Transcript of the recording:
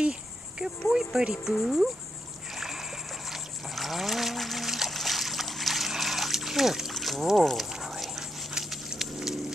Good boy, Buddy Boo. Oh, good boy.